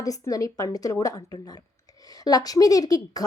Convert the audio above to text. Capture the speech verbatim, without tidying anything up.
సాధిస్తుందని పండితులు కూడా అంటున్నారు. లక్ష్మీదేవికి.